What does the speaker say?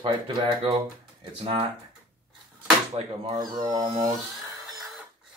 Pipe tobacco. It's not. It's just like a Marlboro almost.